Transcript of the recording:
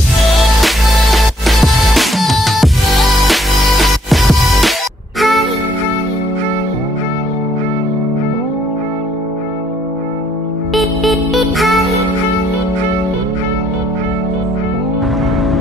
(no speech)